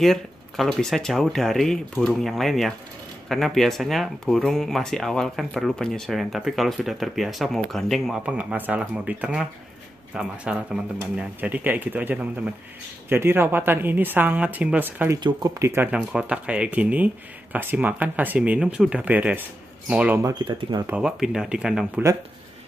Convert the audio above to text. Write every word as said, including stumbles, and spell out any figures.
Kalau bisa jauh dari burung yang lain ya. Karena biasanya burung masih awal kan perlu penyesuaian. Tapi kalau sudah terbiasa mau gandeng mau apa nggak masalah, mau di tengah nggak masalah teman-temannya. Jadi kayak gitu aja teman-teman. Jadi rawatan ini sangat simpel sekali, cukup di kandang kotak kayak gini, kasih makan, kasih minum, sudah beres. Mau lomba kita tinggal bawa pindah di kandang bulat.